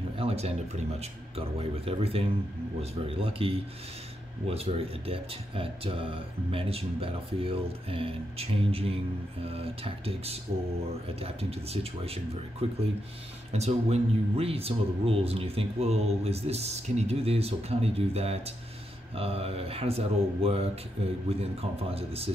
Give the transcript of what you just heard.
Alexander pretty much got away with everything, was very lucky, was very adept at managing the battlefield and changing tactics or adapting to the situation very quickly. And so when you read some of the rules and you think, well, can he do this or can't he do that? How does that all work within the confines of the system?